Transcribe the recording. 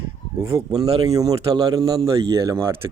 Ufuk, bunların yumurtalarından da yiyelim artık.